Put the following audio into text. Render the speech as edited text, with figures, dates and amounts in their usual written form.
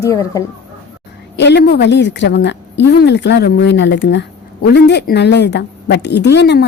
முதியவர்கள், எலும்பு வலி இருக்கிறவங்க, இவங்களுக்கெல்லாம் ரொம்பவே நல்லதுங்க. உளுந்து நல்லதுதான். பட் இதே நம்ம